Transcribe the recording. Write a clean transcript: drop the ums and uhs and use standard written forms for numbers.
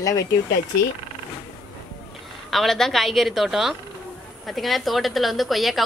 எல்லாம் வெட்டி விட்டாச்சு. அவ்வளோதான் காய்கறி தோட்டம். பார்த்தீங்கன்னா தோட்டத்தில் வந்து கொய்யாக்காய்.